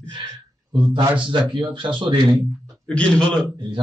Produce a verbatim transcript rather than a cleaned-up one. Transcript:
O Társis aqui vai puxar sua orelha, hein? O que ele falou? Ele já